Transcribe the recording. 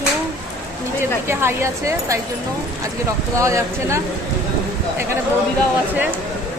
নিচের দিকে হাই আছে, তাই জন্য আজকে রক্ত দেওয়া যাচ্ছে না। এখানে বৌদিরাও আছে।